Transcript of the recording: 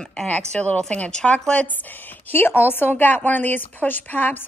An extra little thing of chocolates. He also got one of these push pops.